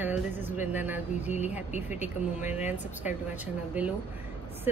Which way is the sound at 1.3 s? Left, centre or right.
Left.